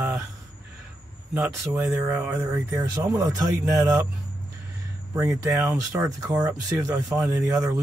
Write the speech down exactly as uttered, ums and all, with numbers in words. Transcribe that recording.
Uh, nuts the way they're, uh, they're right there. So I'm gonna tighten that up, bring it down, start the car up, and see if I find any other loose.